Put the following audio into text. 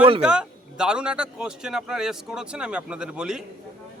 বলবেন? দারুণ একটা কোশ্চেন আপনারা রেস করেছেন, আমি আপনাদের বলি।